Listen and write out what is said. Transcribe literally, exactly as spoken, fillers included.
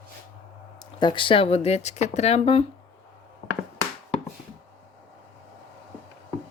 Так, ще водички треба.